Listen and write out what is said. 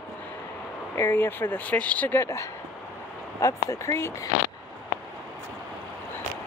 Area for the fish to get up the creek.